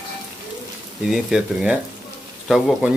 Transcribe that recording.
இதையும் சேர்த்துருங்க. ஸ்டவ்வை கொஞ்சம்.